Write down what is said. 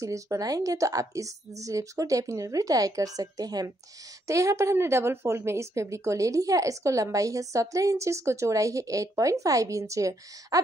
Sleeves बनाएंगे तो आप इस स्लीव्स को डेफिनेटली ट्राई कर सकते हैं। तो यहाँ पर हमने डबल फोल्ड में इस फैब्रिक को ले ली है। इसको लंबाई है 17 इंच, इसको चौड़ाई है 8.5 इंच। अब